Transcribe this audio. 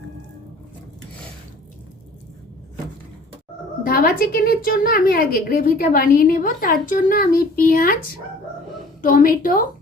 ধাবা চিকেনের জন্য আমি আগে গ্রেভিটা বানিয়ে নেব। তার জন্য আমি পেঁয়াজ, টমেটো,